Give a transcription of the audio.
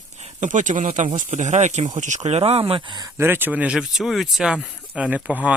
Ну, потім воно там, господи, грає, якими хочеш кольорами. До речі, вони живцюються непогано.